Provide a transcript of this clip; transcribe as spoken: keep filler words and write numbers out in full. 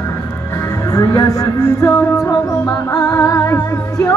只要心中充满爱，就。